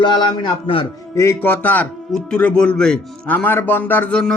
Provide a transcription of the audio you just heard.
আলামিন আপনার এই কথার উত্তরে বলবে, আমার বান্দার জন্য।